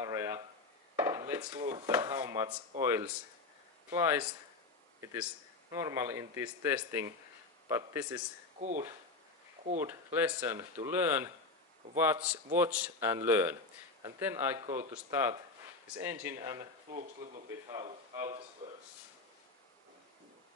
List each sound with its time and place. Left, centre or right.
0.0 s a sound: centre
0.9 s speech: centre
8.5 s speech: right
9.8 s speech: centre
17.7 s speech: centre